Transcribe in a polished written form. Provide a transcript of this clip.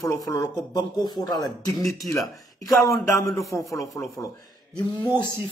Foloo foloo ko bankoo foota a la dignity la. I ka a loŋ daameŋ to faŋo foloo foloo foloo. Ɲiŋ moo